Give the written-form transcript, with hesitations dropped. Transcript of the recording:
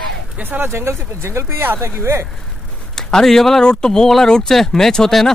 ये साला जंगल से जंगल पे ही आता क्यों है? अरे ये वाला रोड तो वो वाला रोड से मैच होता है ना।